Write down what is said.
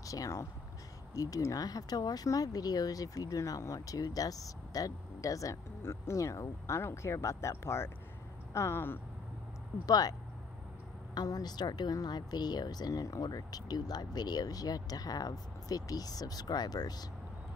Channel. You do not have to watch my videos if you do not want to. That doesn't, you know, I don't care about that part. But I want to start doing live videos, and in order to do live videos, you have to have 50 subscribers.